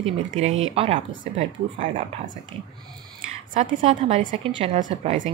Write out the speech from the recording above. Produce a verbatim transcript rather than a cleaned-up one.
मिलती रहे और आप उससे भरपूर फ़ायदा उठा सकें। साथ ही साथ हमारे second channel surprising.